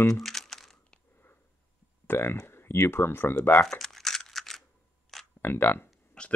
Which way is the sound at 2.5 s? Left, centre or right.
Left.